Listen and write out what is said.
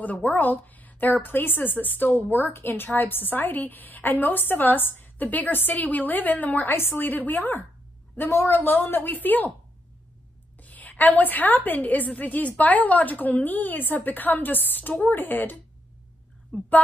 The world. There are places that still work in tribe society. And most of us, the bigger city we live in, the more isolated we are, the more alone that we feel. And what's happened is that these biological needs have become distorted by